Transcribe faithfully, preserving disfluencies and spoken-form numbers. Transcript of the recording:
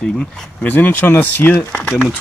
Wir sehen jetzt schon, dass hier der Motor